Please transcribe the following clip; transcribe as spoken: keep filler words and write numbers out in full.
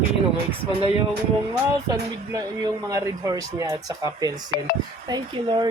Ume-expand na yung mga San Miguel, yung mga Red Horse niya at saka Pilsen. Thank you, Lord.